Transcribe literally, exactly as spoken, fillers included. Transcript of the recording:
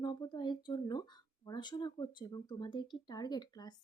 নবোদয়ের জন্য পড়াশোনা করছো এবং তোমাদের কি টার্গেট ক্লাস?